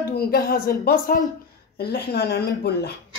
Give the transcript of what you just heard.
ونجهز البصل اللي إحنا هنعمل به اللحم.